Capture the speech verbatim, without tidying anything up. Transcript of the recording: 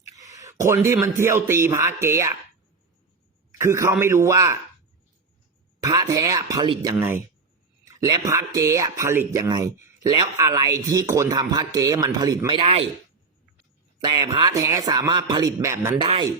คนที่มันเที่ยวตีพระเก๊อะ คือเขาไม่รู้ว่า พระแท้ผลิตยังไง และพระเก๊ผลิตยังไง แล้วอะไรที่คนทำพระเก๊มันผลิตไม่ได้ แต่พระแท้สามารถผลิตแบบนั้นได้